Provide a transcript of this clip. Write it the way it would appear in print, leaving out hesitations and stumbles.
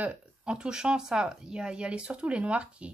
En touchant ça, il y a surtout les noirs qui